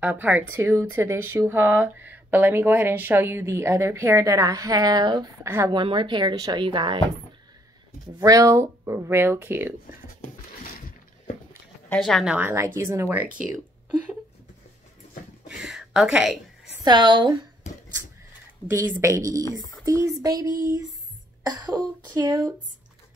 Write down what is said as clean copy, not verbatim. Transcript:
A part two to this shoe haul. But let me go ahead and show you the other pair that I have. I have one more pair to show you guys. Real, real cute. As y'all know, I like using the word cute. Okay, so these babies, oh, cute.